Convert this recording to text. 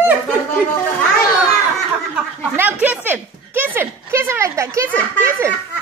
Now kiss him. Kiss him. Kiss him like that. Kiss him. Kiss him.